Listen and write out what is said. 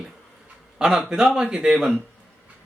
ஆனால் பிதாவாகிய தேவன்.